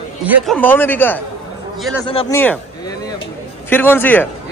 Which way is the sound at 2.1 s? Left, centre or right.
Centre.